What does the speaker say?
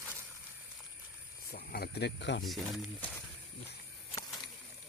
സാധനത്തിനെ കണ്ടാ.